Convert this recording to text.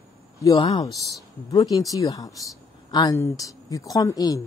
your house, broke into your house, and you come in.